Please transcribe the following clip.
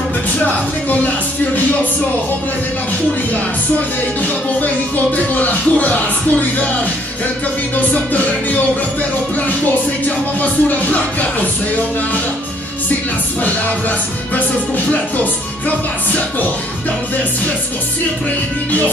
The top. Nicolás Furioso, hombre de la furia. Soy de Nuevo México, tengo la cura. Oscuridad, el camino subterráneo, rapero blanco, se llama basura blanca. No sé nada sin las palabras, versos completos, jamás seco, tal vez fresco, siempre ingenioso.